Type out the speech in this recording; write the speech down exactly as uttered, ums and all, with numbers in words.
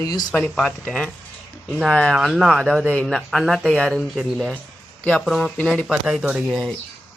Use பண்ணி பார்த்துட்டேன். இந்த அண்ணா, அதாவது இந்த அண்ணாத்தை யாருன்னு தெரியல. ஓகே, அப்புறமா பின்னாடி பார்த்தா இதோடைய.